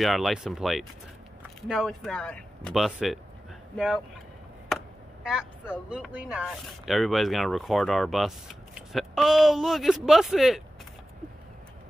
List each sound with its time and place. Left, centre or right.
0.0 s speech: centre
4.6 s chop: centre
5.9 s speech: centre